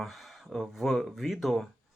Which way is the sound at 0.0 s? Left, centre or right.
Centre.